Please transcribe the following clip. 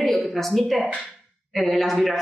Medio que transmite las vibraciones.